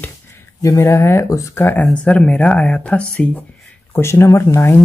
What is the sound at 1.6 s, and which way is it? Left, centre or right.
Speech, left.